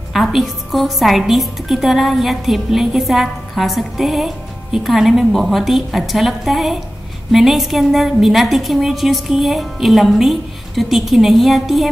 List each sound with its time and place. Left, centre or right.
0.1 s a woman's voice: centre